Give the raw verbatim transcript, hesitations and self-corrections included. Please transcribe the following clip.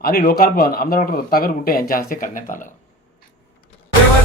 आणि लोकार्पण आमदार डॉक्टर रत्नाकर गुट्टे यांच्या हस्ते करण्यात आलं.